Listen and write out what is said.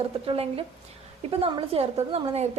ചേർത്തിട്ടുള്ളെങ്കിലും ഇപ്പം നമ്മൾ ചേർത്തത് നമ്മൾ നേരത്തെ.